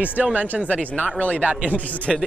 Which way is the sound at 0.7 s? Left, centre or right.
Left.